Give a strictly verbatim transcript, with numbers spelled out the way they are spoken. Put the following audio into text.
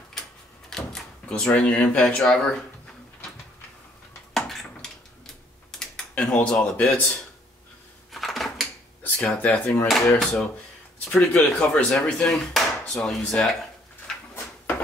Goes right in your impact driver and holds all the bits. It's got that thing right there, so it's pretty good. It covers everything, so I'll use that.